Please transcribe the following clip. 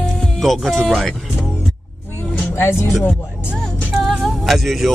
Go to the right. As usual, what? As usual.